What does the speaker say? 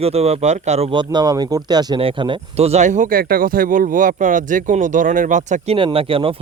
ব্যক্তিগত ব্যাপার, কারো বদনাম আমি করতে আসি না এখানে। তো যাই হোক, একটা কথাই বলবো, আপনারা যে কোনো ধরনের বাচ্চা কিনেন না কেন,